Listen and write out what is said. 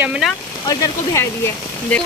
यमुना और इधर को भैरी है। देखो।